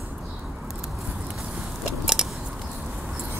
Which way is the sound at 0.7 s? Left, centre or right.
Centre.